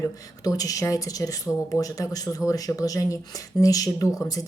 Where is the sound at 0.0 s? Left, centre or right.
Left.